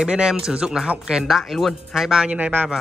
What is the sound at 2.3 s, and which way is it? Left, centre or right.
Speech, right.